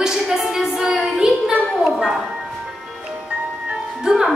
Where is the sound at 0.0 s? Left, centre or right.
Centre.